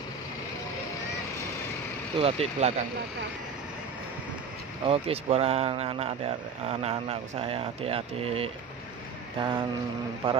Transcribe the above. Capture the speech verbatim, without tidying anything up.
Itu adik belakang. Oke, sebuah anak-anak, anak-anak saya, adik-adik dan para.